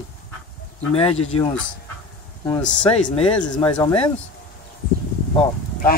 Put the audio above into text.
Em média de uns 6 meses, mais ou menos. Ó, tá.